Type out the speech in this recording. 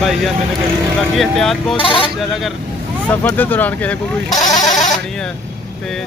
آئی جاندے نیں گڈی چ۔ باقی احتیاط بہت زیادہ کر، سفر دے دوران کسے کول کوئی شے نہیں لے کے کھانی ہے تے۔